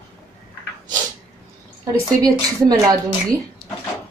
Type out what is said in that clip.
और इसे भी अच्छे से मिला दूंगी।